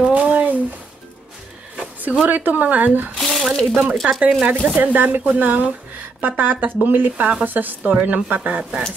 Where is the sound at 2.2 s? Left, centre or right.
Right.